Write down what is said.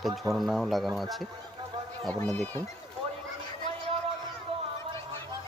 একটা ঝর্ণাও লাগানো আছে, আপনারা দেখুন।